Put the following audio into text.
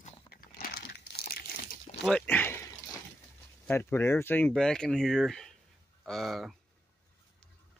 But I had to put everything back in here.